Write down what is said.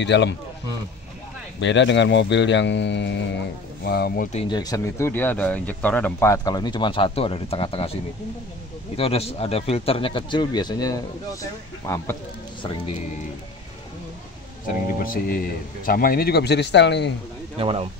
Di dalam. Beda dengan mobil yang multi injection itu dia ada injektornya ada 4. Kalau ini cuma satu ada di tengah-tengah sini. Itu ada filternya kecil, biasanya mampet, sering dibersihin. Sama ini juga bisa di setel nih. Yang mana, Om?